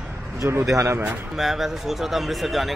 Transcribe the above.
जो लुधियाना में है। मैं वैसे सोच रहा था अमृतसर जाने।